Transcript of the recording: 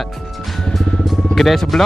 Kedai sebelah.